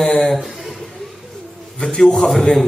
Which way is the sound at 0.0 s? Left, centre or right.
Centre.